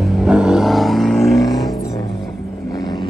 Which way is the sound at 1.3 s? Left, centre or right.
Centre.